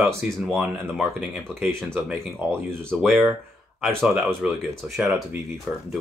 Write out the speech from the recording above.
About season 1 and the marketing implications of making all users aware. I just thought that was really good. So shout out to VeVe for doing